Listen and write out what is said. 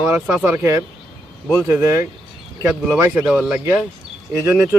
আমার চাচার ক্ষেত বলছে যে ক্ষেতগুলো বাইসে দেওয়ার লাগিয়া, এই জন্য।